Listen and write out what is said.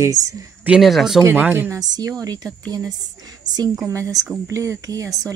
Tiene razón, madre. Porque de que nació, ahorita tienes 5 meses cumplido, que ella sola.